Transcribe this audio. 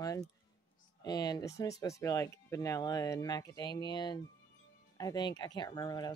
One. And this one is supposed to be like vanilla and macadamia, I think. I can't remember what I was.